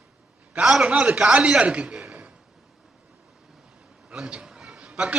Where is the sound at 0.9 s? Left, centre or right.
Right.